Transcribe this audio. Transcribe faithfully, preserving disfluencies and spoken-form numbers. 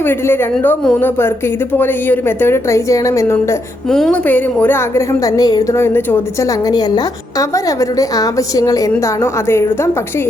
വീട്ടിലെ രണ്ടോ മൂന്നോ പേർക്ക് ഇതുപോലെ ഈ ഒരു മെത്തേഡ് ട്രൈ ചെയ്യണമെന്നുണ്ട്. മൂന്ന് പേരും ഒരു ആഗ്രഹം തന്നെ എഴുതണോ എന്ന് ചോദിച്ചാൽ അങ്ങനെയല്ല. അവരവരുടെ ആവശ്യങ്ങൾ എന്താണോ അത് എഴുതാം. പക്ഷേ.